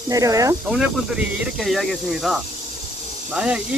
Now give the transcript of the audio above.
내려요? 동네 분들이 이렇게 이야기했습니다. 만약 이